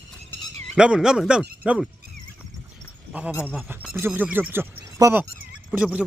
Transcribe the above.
ദാ പോണു, ദാ പോണു, ദാ പോണു, ദാ പോണു. വാ വാ വാ വാ വാ, പിടിച്ചോ പിടിച്ചോ പിടിച്ചോ പിടിച്ചോ, വാ വാ, പിടിച്ചോ പിടിച്ചോ.